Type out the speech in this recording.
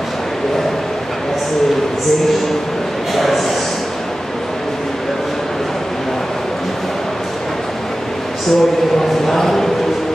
Esse desejo, estou confinado.